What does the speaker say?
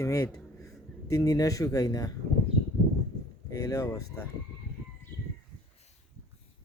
Cement 3 দিনও শুকাই না, এই হলো অবস্থা।